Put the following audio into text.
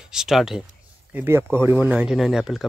Start है। ये भी आपको हरिमोहन 99 एप्पल का।